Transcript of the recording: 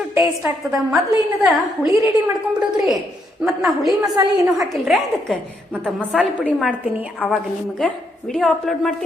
Taste ಆಗ್ತದ. ಮೊದ್ಲು ಏನದ ಹುಳಿ ರೆಡಿ ಮಾಡ್ಕೊಂಡ್ಬಿಡೋದ್ರಿ. ಮತ್ತು ನಾ ಹುಳಿ ಮಸಾಲೆ ಏನೂ ಹಾಕಿಲ್ರಿ ಅದಕ್ಕೆ. ಮತ್ತು ಮಸಾಲೆ ಪುಡಿ ಮಾಡ್ತೀನಿ, ಅವಾಗ ನಿಮ್ಗೆ ವಿಡಿಯೋ ಅಪ್ಲೋಡ್ ಮಾಡ್ತೀನಿ.